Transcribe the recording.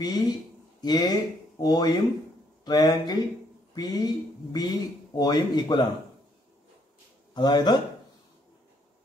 PAOയും triangle PBOയും equal ആണ്. അതായത്